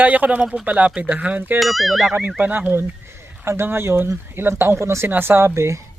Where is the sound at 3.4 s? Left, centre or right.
Right.